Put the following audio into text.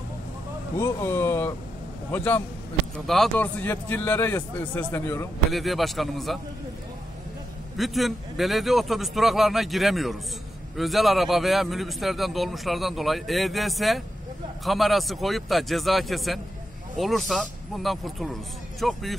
Bu hocam, daha doğrusu yetkililere sesleniyorum, belediye başkanımıza. Bütün belediye otobüs duraklarına giremiyoruz. Özel araba veya minibüslerden dolmuşlardan dolayı EDS kamerası koyup da ceza kesen olursa bundan kurtuluruz. Çok büyük.